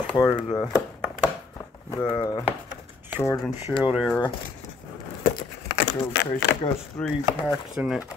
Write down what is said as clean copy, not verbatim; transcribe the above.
Part of the Sword and Shield era. Showcase got 3 packs in it.